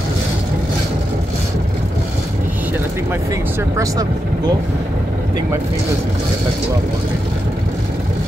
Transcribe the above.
Shit, I think my fingers. Sir, press the go. I think my fingers get the glove on.